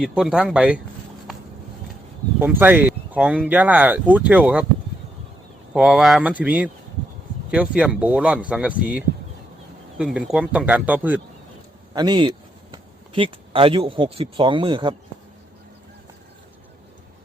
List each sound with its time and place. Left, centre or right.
0.0 s speech: centre
2.4 s speech: centre
5.7 s speech: centre
11.9 s speech: centre